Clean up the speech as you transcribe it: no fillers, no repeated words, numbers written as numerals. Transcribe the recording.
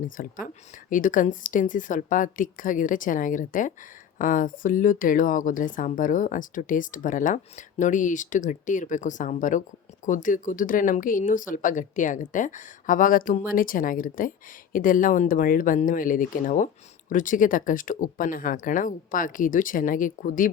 ಸ್ವಲ್ಪ ಇದು ಕನ್ಸಿಸ್ಟೆನ್ಸಿ ಸ್ವಲ್ಪ ತಿಕ್ಕಾಗಿದ್ರೆ ಚೆನ್ನಾಗಿರುತ್ತೆ. ಫುಲ್ಲು ತೆಳು ಆಗೋದ್ರೆ ಸಾಂಬಾರು ಅಷ್ಟು ಟೇಸ್ಟ್ ಬರಲ್ಲ. ನೋಡಿ, ಇಷ್ಟು ಗಟ್ಟಿ ಇರಬೇಕು ಸಾಂಬಾರು. ಕುದಿದ್ರೆ ನಮಗೆ ಇನ್ನೂ ಸ್ವಲ್ಪ ಗಟ್ಟಿ ಆಗುತ್ತೆ, ಆವಾಗ ತುಂಬಾ ಚೆನ್ನಾಗಿರುತ್ತೆ. ಇದೆಲ್ಲ ಒಂದು ಮಳ್ಳು ಬಂದ ಮೇಲೆ ಇದಕ್ಕೆ ನಾವು ರುಚಿಗೆ ತಕ್ಕಷ್ಟು ಉಪ್ಪನ್ನು ಹಾಕೋಣ. ಉಪ್ಪು ಹಾಕಿ ಇದು ಚೆನ್ನಾಗಿ ಕುದಿ.